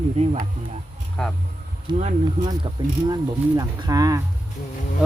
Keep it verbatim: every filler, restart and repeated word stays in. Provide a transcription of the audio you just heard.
อยู่ในวัดนี่ล่ะ ครับ เฮือนเฮือนก็เป็นเฮือนบ่มีหลังคา อืม